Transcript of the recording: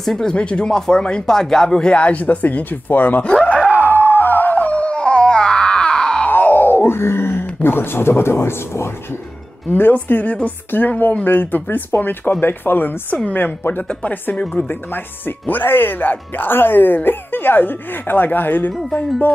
Simplesmente de uma forma impagável reage da seguinte forma. Meu coração tá batendo mais forte. Meus queridos, que momento, principalmente com a Beck falando, isso mesmo, pode até parecer meio grudento, mas segura ele, agarra ele. E aí, ela agarra ele, não vai embora.